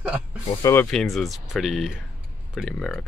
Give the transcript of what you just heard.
Well, Philippines is pretty America.